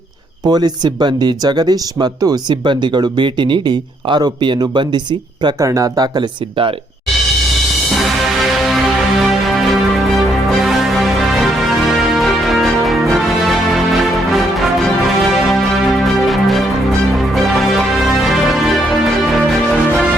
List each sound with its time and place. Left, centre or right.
0.4 s speech: right
5.5 s speech: right
7.9 s music: centre